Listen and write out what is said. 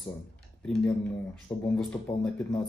Примерно, чтобы он выступал на 15.